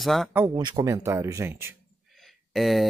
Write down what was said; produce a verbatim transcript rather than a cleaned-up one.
Há alguns comentários, gente. É...